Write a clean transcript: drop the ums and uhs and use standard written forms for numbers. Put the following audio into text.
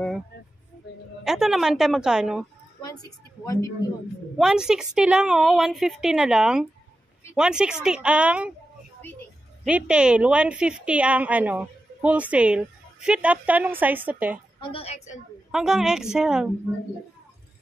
Eto naman, te, magkano? 160 po, 150 160 lang, oh. 150 na lang. 160 ang retail. 150 ang ano, wholesale. Fit up to anong size to, te? Hanggang XL po. Hanggang XL.